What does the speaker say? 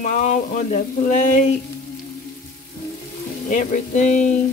All on the plate. Everything.